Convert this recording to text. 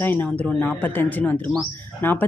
என்ன வந்துடும்? 45ன்னு வந்துருமா?